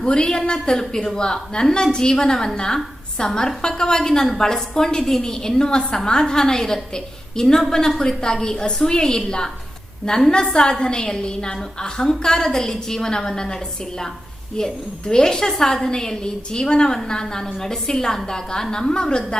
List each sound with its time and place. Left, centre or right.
0.0 s a woman's voice: centre